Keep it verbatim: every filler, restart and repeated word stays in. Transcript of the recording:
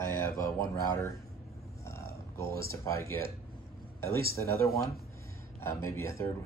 I have uh, one router. Uh, goal is to probably get at least another one, uh, maybe a third.